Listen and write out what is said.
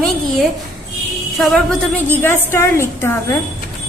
গিয়ে সবার প্রথমে গিগাস্টার লিখতে হবে।